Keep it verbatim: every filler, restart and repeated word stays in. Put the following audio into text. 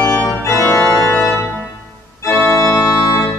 (no speech)